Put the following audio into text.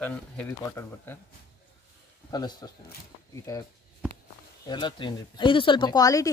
Heavy cotton ಬರುತ್ತೆ. Colours ತೋರಿಸ್ತೀನಿ. ಈ ಟೈಪ್ ಎಲ್ಲ 300 ರುಪೀಸ್. ಇದು ಸ್ವಲ್ಪ ಕ್ವಾಲಿಟಿ.